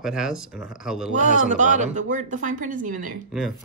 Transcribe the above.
It has and how little it has on the bottom. The fine print isn't even there. Yeah.